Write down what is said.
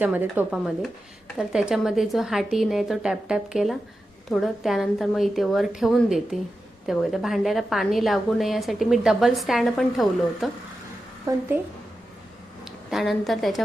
त्यामध्ये टोपामध्ये, तर त्याच्यामध्ये जो हा टीन आहे तो टॅप टॅप केला थोडं, त्यानंतर मग इथे वर ठेवून देते. ते बघा, त्या भांड्याला पाणी लागू नये यासाठी मी डबल स्टँड पण ठेवलं होतं, पण ते त्यानंतर त्याच्या.